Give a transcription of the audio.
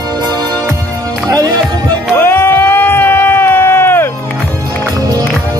Allez, accompagne-moi.